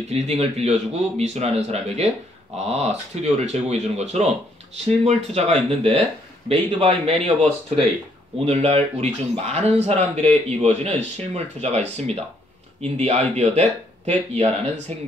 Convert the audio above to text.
빌딩을 빌려주고 미술하는 사람에게 스튜디오를 제공해 주는 것처럼 실물 투자가 있는데 made by many of us today, 오늘날 우리 중 많은 사람들에 이루어지는 실물 투자가 있습니다. In the idea that, that 이하라는 생각.